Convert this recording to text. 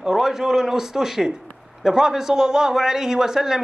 Rajulun ustushhid. The Prophet sallallahu alaihi wasallam,